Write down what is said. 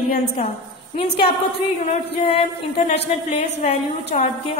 Millions का। Means कि आपको 3 यूनिट जो है international place value chart के।